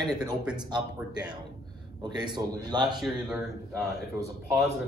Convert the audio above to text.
If it opens up or down. Okay, so last year you learned if it was a positive